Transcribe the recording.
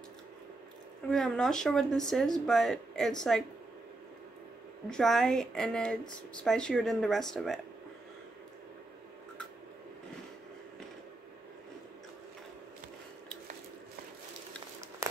Okay, I'm not sure what this is, but it's like dry and it's spicier than the rest of it.